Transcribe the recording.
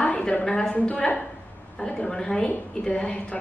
Y te lo pones a la cintura, ¿vale? Te lo pones ahí y te dejas esto.